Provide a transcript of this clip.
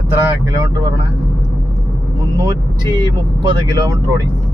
എത്ര കിലോമീറ്റർ പറഞ്ഞേ? 330 കിലോമീറ്റർ ഓടി.